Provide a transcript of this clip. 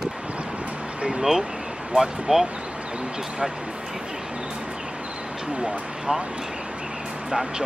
Stay low, watch the ball, and you just catch it. It teaches you to hops, not jump.